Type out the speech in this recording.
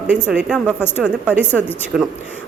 அப்படின்னு சொல்லிட்டு நம்ம ஃபஸ்ட்டு வந்து பரிசோதிச்சுக்கணும்.